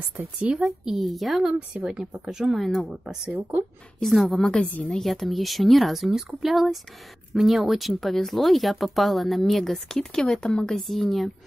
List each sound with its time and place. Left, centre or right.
0.4 s speech: right
0.8 s speech: centre
1.4 s speech: centre
2.5 s speech: centre
4.0 s speech: centre
4.5 s a woman's voice: centre
5.0 s speech: centre